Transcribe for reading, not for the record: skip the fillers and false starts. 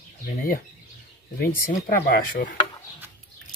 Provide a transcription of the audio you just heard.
Tá vendo aí, ó? Vem de cima pra baixo, ó.